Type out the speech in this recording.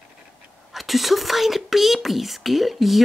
Du so feine Babys, gell?